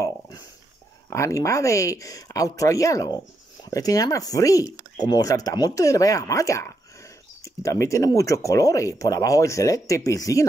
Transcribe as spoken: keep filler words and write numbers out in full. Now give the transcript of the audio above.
Animal de australiano. Este se llama Free, como saltamonte de Vea Maya. Y también tiene muchos colores. Por abajo el celeste, piscina.